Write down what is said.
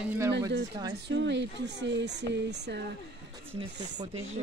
Animal en voie de disparition. Et puis c'est ça. C'est une espèce protégée.